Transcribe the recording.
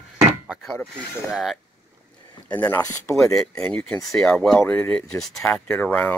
I cut a piece of that, and then I split it, and you can see I welded it, just tacked it around.